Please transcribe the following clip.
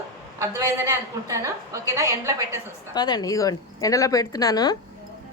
అర్థమైందని అనుకుంటాను. ఓకేనా? ఎండలో పెట్టేసి వస్తాను. పదండి, ఇగోండి ఎండలో పెడుతున్నాను.